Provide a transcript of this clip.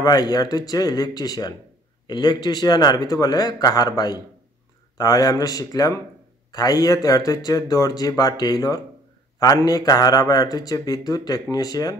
ভাই অর্থ হচ্ছে ইলেকট্রিশিয়ান। ইলেকট্রিশিয়ান আরবিতে বলে কাহারবাই। তাহলে আমরা শিখলাম খাইয়েত অর্থ হচ্ছে দর্জি বা টেইলর, ফান্নি কাহারাবা অর্থ হচ্ছে বিদ্যুৎ টেকনিশিয়ান।